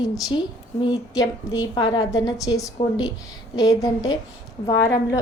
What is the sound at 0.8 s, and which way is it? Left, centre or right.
A woman's voice, centre.